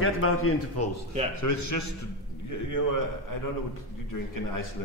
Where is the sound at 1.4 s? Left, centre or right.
Left.